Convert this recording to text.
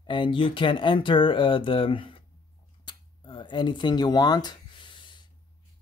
And you can enter the anything you want.